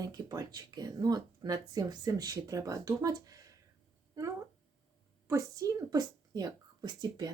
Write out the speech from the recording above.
Пальчики. Ну, от над цим всім ще треба думати. Ну, постійно, як постепенно.